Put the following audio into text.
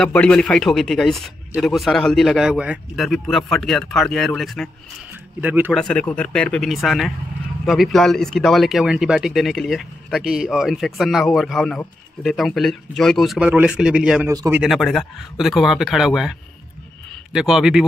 अब बड़ी वाली फाइट हो गई थी गाइस। ये देखो सारा हल्दी लगाया हुआ है, इधर भी पूरा फट गया था, फाड़ दिया है रोलेक्स ने। इधर भी थोड़ा सा देखो, उधर पैर पे भी निशान है। तो अभी फिलहाल इसकी दवा लेके आऊँ एंटीबायोटिक देने के लिए, ताकि इन्फेक्शन ना हो और घाव ना हो। तो देता हूँ पहले जॉय को, उसके बाद रोलेक्स के लिए भी लिया है मैंने, उसको भी देना पड़ेगा। तो देखो वहाँ पे खड़ा हुआ है, देखो अभी भी।